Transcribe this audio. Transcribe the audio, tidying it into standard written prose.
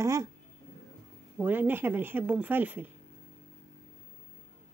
ولأن إحنا بنحبه مفلفل.